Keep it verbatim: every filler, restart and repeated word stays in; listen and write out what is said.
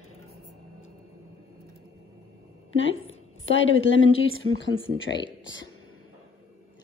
Nice. Cider with lemon juice from concentrate.